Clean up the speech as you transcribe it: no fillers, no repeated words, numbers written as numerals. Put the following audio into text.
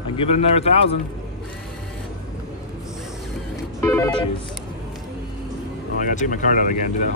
I give it another 1,000. Oh, jeez. Oh, I gotta take my card out again, do that.